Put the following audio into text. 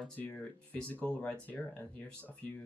To your physical right here, and here's a few